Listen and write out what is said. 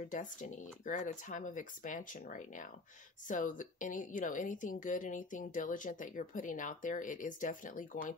Destiny. You're at a time of expansion right now. So anything good, anything diligent that you're putting out there, it is definitely going